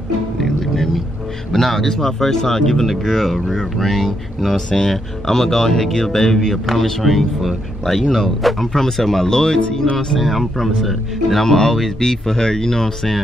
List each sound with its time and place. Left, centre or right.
0.4 s music: centre
1.5 s speech: centre
2.9 s speech: centre
4.6 s speech: left
6.6 s speech: centre
8.7 s speech: centre
9.3 s speech: left
10.2 s speech: centre
11.4 s speech: centre